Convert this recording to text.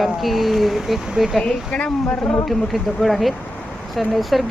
आणखी एक बेट आहे. एक नंबर. तिथे मोठे मोठे दगड आहेत. असं नैसर्गिक.